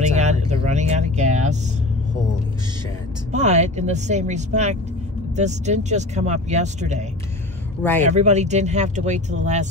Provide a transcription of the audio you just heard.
They're running out of gas. Holy shit. But in the same respect, this didn't just come up yesterday. Right. Everybody didn't have to wait till the last